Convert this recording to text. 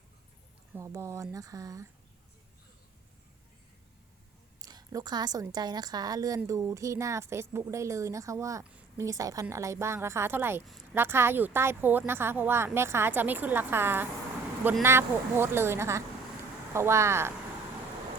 หัวบอนนะคะ ลูกค้าสนใจนะคะ เลื่อนดูที่หน้า Facebook ได้เลยนะคะว่ามีสายพันธุ์อะไรบ้างราคาเท่าไหร่ ราคาอยู่ใต้โพสต์นะคะ เพราะว่าแม่ค้าจะไม่ขึ้นราคา บนหน้าโพสต์เลยนะคะ เพราะว่า